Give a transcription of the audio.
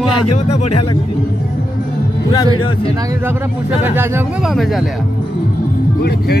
ᱟᱸᱡᱚᱢ ᱛᱮ ᱵᱚᱲᱦᱤᱭᱟ ᱞᱟᱜᱩᱪᱤ᱾ ᱯᱩᱨᱟ ᱵᱷᱤᱲ ᱚᱪᱷᱤ᱾ ᱮᱱᱟᱝ ᱤᱧ ᱯᱩᱭᱥᱟᱹ ᱵᱷᱮᱡᱟ ᱧᱚᱜ ᱢᱮ, ᱵᱟᱝ ᱵᱷᱮᱡᱟ ᱞᱮᱭᱟ᱾